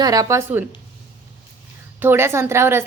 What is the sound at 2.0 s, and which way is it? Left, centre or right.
Speech, centre.